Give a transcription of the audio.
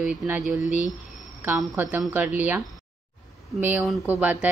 इतना जल्दी काम ख़त्म कर लिया। मैं उनको बता।